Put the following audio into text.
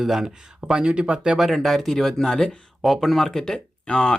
ഇതാണ്. അപ്പോൾ 510/2024 open market.